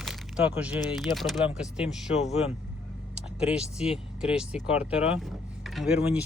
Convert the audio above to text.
Також є проблемка з тим, що в кришці картера вирвані.